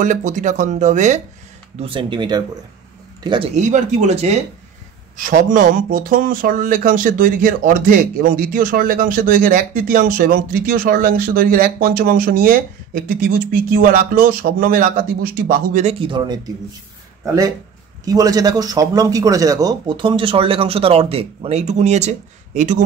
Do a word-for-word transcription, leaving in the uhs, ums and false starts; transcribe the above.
করলে প্রতিটা খণ্ড হবে দু সেন্টিমিটার করে, ঠিক আছে। এইবার কি বলেছে, শবনম প্রথম সরলরেখাংশের দৈর্ঘ্যের অর্ধেক এবং দ্বিতীয় সরলরেখাংশের দৈর্ঘ্যের এক তৃতীয়াংশ এবং তৃতীয় সরলরেখাংশের দৈর্ঘ্যের এক পঞ্চমাংশ নিয়ে একটি ত্রিভুজ P Q R আঁকলো। শবনমের আঁকা ত্রিভুজটি বাহুভেদে কী ধরনের ত্রিভুজ? তাহলে কি বলেছে দেখো, শবনম কি করেছে দেখো, প্রথম যে সরলরেখাংশ তার অর্ধেক, মানে এইটুকু নিয়েছে, এইটুকু।